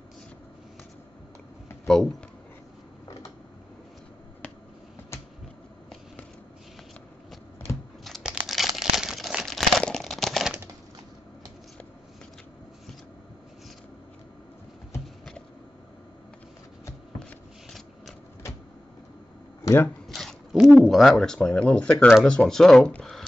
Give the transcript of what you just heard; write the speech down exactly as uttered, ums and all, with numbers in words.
Bow. Yeah. Ooh, well, that would explain it. A little thicker on this one. So,